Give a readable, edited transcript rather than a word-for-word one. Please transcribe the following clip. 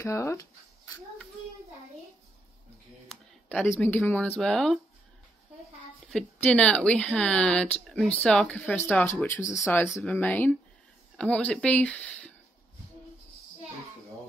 Card. Daddy's been given one as well. For dinner we had moussaka for a starter, which was the size of a main. And what was it? Beef?